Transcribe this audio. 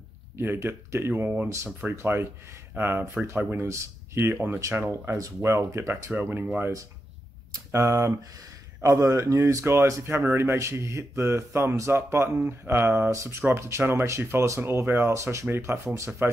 Yeah, get you on some free play winners here on the channel as well. Get back to our winning ways. Other news, guys, if you haven't already, make sure you hit the thumbs up button, subscribe to the channel, make sure you follow us on all of our social media platforms, so